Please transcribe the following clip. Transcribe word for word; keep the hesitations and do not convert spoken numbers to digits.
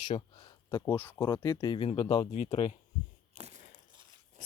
Що також вкоротити, і він би дав дві-три.